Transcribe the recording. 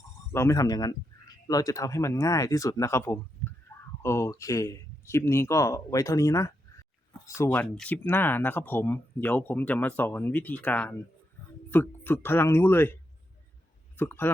เราไม่ทำอย่างนั้น เราจะทำให้มันง่ายที่สุดนะครับผม โอเค คลิปนี้ก็ไว้เท่านี้นะ ส่วนคลิปหน้านะครับผม เดี๋ยวผมจะมาสอนวิธีการฝึกพลังนิ้วเลย ฝึกพลัง